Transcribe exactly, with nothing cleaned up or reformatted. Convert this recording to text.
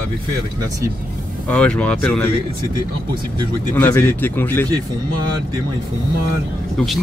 Avait fait avec Nassim. Ah ouais, je me rappelle, on avait C'était impossible de jouer. Tes pieds, On avait les pieds congelés. Tes pieds ils font mal, tes mains ils font mal. Donc.